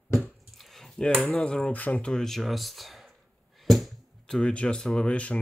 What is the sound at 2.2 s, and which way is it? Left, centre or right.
Speech, centre.